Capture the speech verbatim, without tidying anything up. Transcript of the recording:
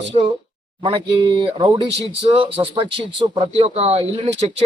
First మనకి rowdy sheets, suspect sheets ప్రతి ఒక్క ఇల్లుని చెక్.